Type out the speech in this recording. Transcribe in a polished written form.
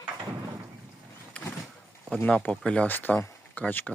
Одна попеляста качка.